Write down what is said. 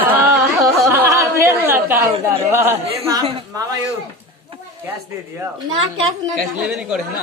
मामा यो cash दे दिया ना, cash ना कैश लेबे नहीं करे ना।